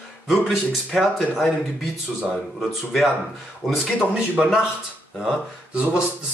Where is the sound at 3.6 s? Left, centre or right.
Centre.